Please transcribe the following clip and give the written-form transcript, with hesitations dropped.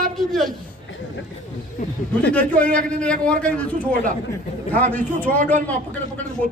आपकी भी आई। दूजी देखियो एक दिन एक और कहीं विसु छोड़ा। हाँ, विसु छोड़ो, मैं पकड़े पकड़े।